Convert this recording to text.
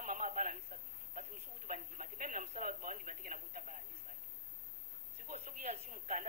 Mama ya bana misato, bato mosusu kutu bandima te, même na mosala bato bandima teke nabota bana misato. Sikoyo soki ye azwi mokanda.